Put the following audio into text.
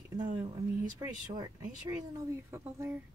No, I mean, he's pretty short. Are you sure he's an OV football player?